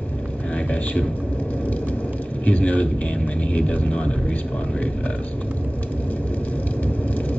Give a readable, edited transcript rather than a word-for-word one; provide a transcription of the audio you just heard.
And I gotta shoot him. He's new to the game and he doesn't know how to respawn very fast.